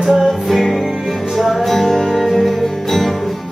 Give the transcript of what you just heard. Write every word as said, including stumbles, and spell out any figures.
เธอเสียใจ